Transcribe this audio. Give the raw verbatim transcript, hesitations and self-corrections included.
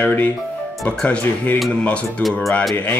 Because you're hitting the muscle through a variety of angles.